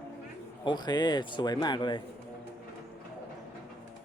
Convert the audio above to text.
โอเค สวยมากเลย